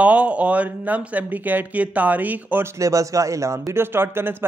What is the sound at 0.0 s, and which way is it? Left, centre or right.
Speech, centre.